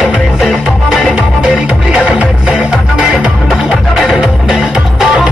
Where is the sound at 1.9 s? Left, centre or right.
Right.